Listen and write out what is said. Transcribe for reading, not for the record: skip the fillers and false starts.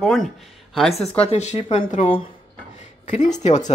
Bun, hai să scoatem și pentru Cristi o.